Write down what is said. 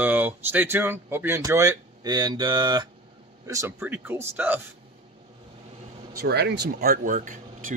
So stay tuned. Hope you enjoy it. And there's some pretty cool stuff. So we're adding some artwork to